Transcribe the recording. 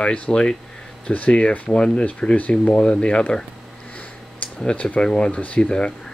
Isolate to see if one is producing more than the other. That's if I wanted to see that.